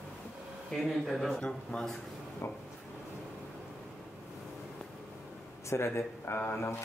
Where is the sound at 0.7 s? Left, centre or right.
Centre.